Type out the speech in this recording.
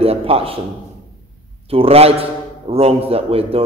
Their passion to right wrongs that were done.